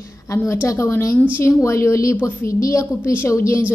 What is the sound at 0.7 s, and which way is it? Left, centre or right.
A woman's voice, left.